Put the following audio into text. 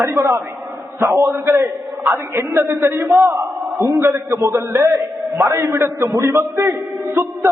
சரிவராது. சகோதரர்களே, அது என்னது தெரியுமா? உங்களுக்கு முதல்ல மறைவிடத்து முடிவந்து சுத்த.